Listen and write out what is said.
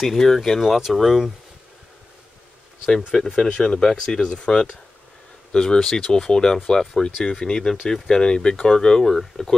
Seat here, again, lots of room. Same fit and finish here in the back seat as the front. Those rear seats will fold down flat for you too if you need them to, if you've got any big cargo or equipment.